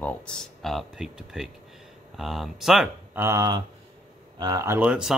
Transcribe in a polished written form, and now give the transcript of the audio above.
Volts peak to peak. I learned something.